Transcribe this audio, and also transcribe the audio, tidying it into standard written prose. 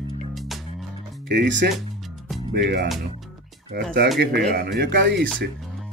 Que dice vegano. Acá está que es vegano. Y acá dice.